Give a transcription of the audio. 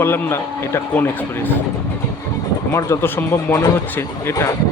পারলাম না এটা কোন এক্সপ্রেস। আমার যত সম্ভব মনে হচ্ছে এটা।